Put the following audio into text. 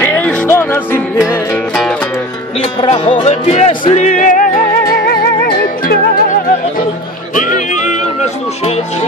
И что на земле не проходит без лета, и юность ушедшая.